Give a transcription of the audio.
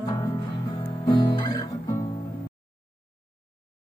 (no speech)